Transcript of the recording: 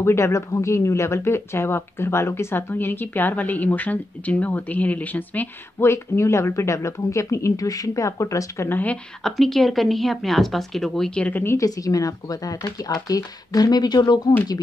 भी डेवलप होंगे new level पे, चाहे वो आपके घर वालों के साथ हो, यानी कि प्यार वाले इमोशन जिनमें होते हैं रिलेशंस में, वो एक न्यू लेवल पे डेवलप होंगे। अपनी इंट्यूशन पे आपको ट्रस्ट करना है, अपनी केयर करनी है, अपने आसपास के लोगों की केयर करनी है। जैसे कि मैंने आपको बताया था कि आपके घर में भी जो लोग हों उनकी भी।